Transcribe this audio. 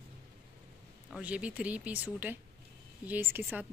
और ये भी 3 पीस सूट है। ये इसके साथ।